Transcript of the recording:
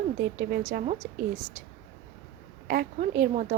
1.5 table চামচ east. এখন এর মধ্যে